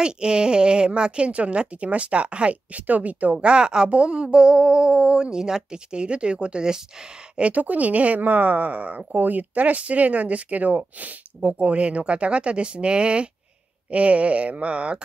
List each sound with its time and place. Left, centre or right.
0.0 s speech: centre
7.3 s speech: right